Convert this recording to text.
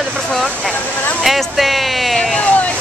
Por favor.